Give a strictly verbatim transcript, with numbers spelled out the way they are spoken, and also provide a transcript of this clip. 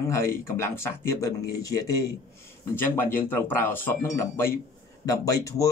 ហើយកម្លាំងផ្សះទៀតវាមិនងាយជាទេ។ អញ្ចឹងបានយើងត្រូវប្រើឱសថហ្នឹងដើម្បីដើម្បីធ្វើ។